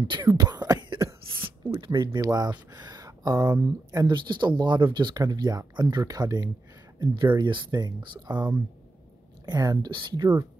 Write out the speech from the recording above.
Tobias, which made me laugh. And there's just a lot of just kind of, yeah, undercutting and various things. And Cedar